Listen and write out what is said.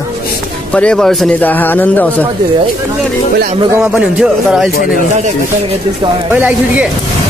परे पर्छ नि त, आनन्द आउँछ। पहिला हाम्रो गाउँमा पनि हुन्थ्यो, तर अहिले छैन नि। पहिला एकचोटि के।